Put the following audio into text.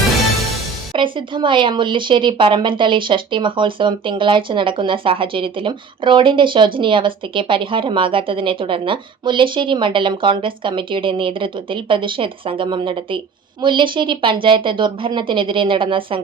പ്രസിദ്ധമായ മുല്ലശ്ശേരി പറമ്പൻതളി ഷഷ്ഠി മഹോത്സവം തിങ്കളാഴ്ച നടക്കുന്ന സാഹചര്യത്തിലും റോഡിന്റെ ശോചനീയാവസ്ഥയ്ക്ക് പരിഹാരമാകാത്തതിനെ തുടർന്ന് മുല്ലശ്ശേരി മണ്ഡലം കോൺഗ്രസ് കമ്മിറ്റിയുടെ നേതൃത്വത്തിൽ പ്രതിഷേധ സംഗമം നടത്തി. മുല്ലശ്ശേരി പഞ്ചായത്ത് ദുർഭരണത്തിനെതിരെ നടന്ന.